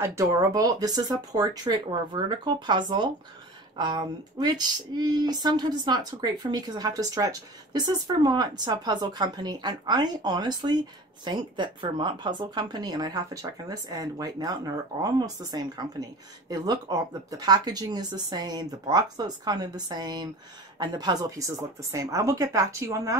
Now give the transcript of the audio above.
Adorable. This is a portrait or a vertical puzzle, which sometimes is not so great for me because I have to stretch. This is Vermont Puzzle Company, and I honestly think that Vermont Puzzle Company, and I'd have to check on this, and White Mountain are almost the same company. They look all, the packaging is the same, the box looks kind of the same, and the puzzle pieces look the same. I will get back to you on that.